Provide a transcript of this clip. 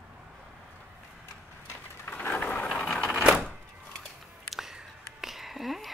Okay.